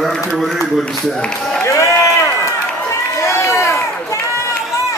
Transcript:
I don't care what anybody says. Yeah!